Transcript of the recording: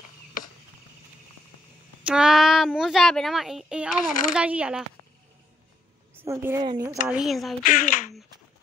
အာမွန်းစားဘယ်တော့မှအိမ်အောက်မှာမွန်းစားရှိရလား။စမပြေရတဲ့နေစားလေးရင်စားပြီးပြေးပြေးလာမှာ။